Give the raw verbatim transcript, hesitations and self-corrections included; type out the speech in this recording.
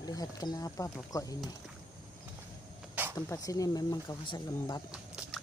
Lihat kenapa pokok ini. Tempat sini memang kawasan lembab.